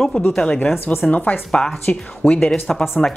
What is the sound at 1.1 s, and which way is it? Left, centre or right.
Speech, left.